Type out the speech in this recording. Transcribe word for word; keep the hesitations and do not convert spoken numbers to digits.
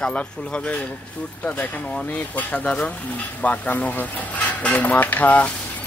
Colourful হবে এবং চুটটা দেখেন অনেক অসাধারণ বাঁকানো এবং মাথা।